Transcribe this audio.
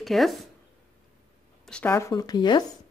كاس باش تعرفوا القياس.